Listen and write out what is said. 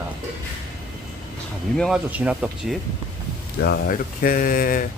참 유명하죠, 진화떡집. 자, 이렇게.